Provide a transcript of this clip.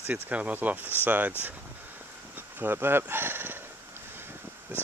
See, it's kind of melted off the sides, but that is